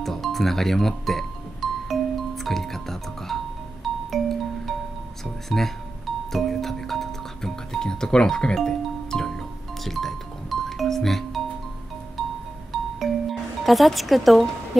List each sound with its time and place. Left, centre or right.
0.0 s music: centre
12.7 s music: centre